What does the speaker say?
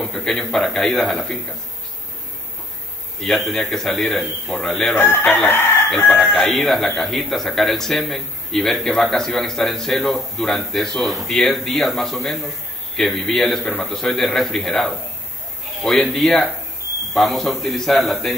Con pequeños paracaídas a la finca. Y ya tenía que salir el corralero a buscar el paracaídas, la cajita, sacar el semen y ver qué vacas iban a estar en celo durante esos 10 días más o menos que vivía el espermatozoide refrigerado. Hoy en día vamos a utilizar la técnica.